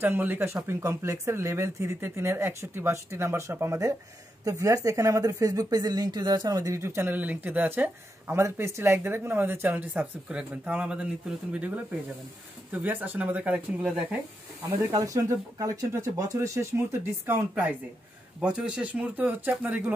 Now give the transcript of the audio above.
Mallika shopping কমপ্লেক্সের level 3-তে 3-এর 61-62 number shop আমাদের। তো ভিউয়ার্স, এখানে আমাদের ফেসবুক পেজের লিঙ্কটি দেওয়া আছে, আমাদের ইউটিউব চ্যানেলের লিঙ্কটি দেওয়া আছে। আমাদের পেজটি লাইক দিয়ে রাখবেন, আমাদের চ্যানেলটি সাবস্ক্রাইব করে রাখবেন, তাহলে আমাদের নিত্য নতুন ভিডিওগুলো পেয়ে যাবেন। তো ভিউয়ার্স, আসুন আমাদের কালেকশনগুলো দেখাই। আমাদের কালেকশনটা হচ্ছে বছরের শেষ মুহূর্তে ডিসকাউন্ট প্রাইসে। বছরের শেষ মুহূর্তে হচ্ছে আপনার এগুলো।